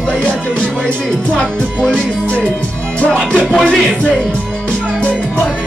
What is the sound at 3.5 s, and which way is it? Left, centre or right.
Music, centre.